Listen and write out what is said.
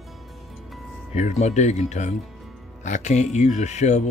Here's my digging tool. I can't use a shovel.